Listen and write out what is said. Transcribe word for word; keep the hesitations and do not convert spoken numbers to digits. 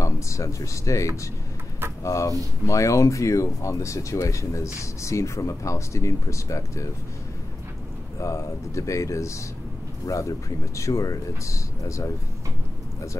Center stage. Um, my own view on the situation is seen from a Palestinian perspective. Uh, the debate is rather premature. It's, as I've, as